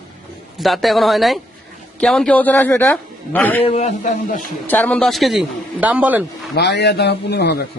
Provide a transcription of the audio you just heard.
দাঁতে এখন হয় নাই। কেমন কি ওজন আসবে এটা? ভাই, এবার আছে 4 মণ 10। 4 মণ 10 কেজি। দাম বলেন। ভাই, এর দাম 15,000।